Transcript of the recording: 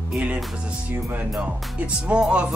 Alien versus human, no. It's more of